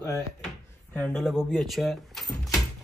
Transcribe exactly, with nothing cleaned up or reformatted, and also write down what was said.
Handle है वो भी अच्छा है।